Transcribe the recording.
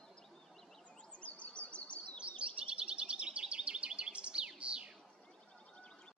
(no speech)